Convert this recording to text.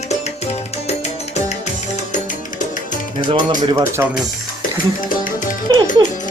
Ne zamandan beri var çalmıyorum.